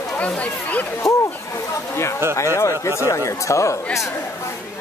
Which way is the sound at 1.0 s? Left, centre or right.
Centre.